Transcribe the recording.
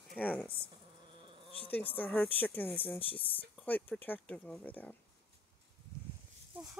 Hens. She thinks they're her chickens and she's quite protective over them. Well,